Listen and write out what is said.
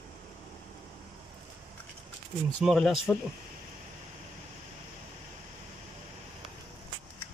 المسمار اللي أسفل.